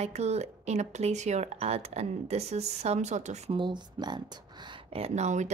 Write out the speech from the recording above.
In a place you're at, and this is some sort of movement. Now it